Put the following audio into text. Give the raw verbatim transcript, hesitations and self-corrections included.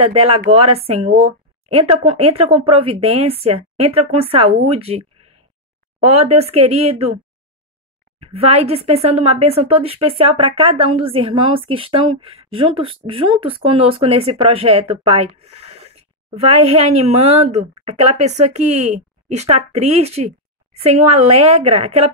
Dela agora, Senhor. Entra com, entra com providência, entra com saúde. Ó Deus querido, vai dispensando uma bênção toda especial para cada um dos irmãos que estão juntos, juntos conosco nesse projeto, Pai. Vai reanimando aquela pessoa que está triste, Senhor, alegra aquela